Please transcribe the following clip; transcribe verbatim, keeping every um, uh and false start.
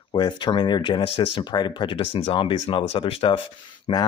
with Terminator Genisys and Pride and Prejudice and Zombies and all this other stuff. Now